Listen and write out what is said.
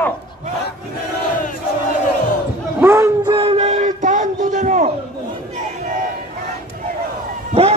문재인을 단두대로.